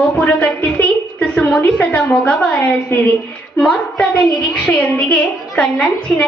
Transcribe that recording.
ಗೋಪುರ ಕಟ್ಟಿಸಿ ತುಸು ಮುನಿಸದ ಮೊಗವ ಅರಳಿಸಿರಿ. ಮೊತ್ತದ ನಿರೀಕ್ಷೆಯೊಂದಿಗೆ ಕಣ್ಣಂಚಿನ.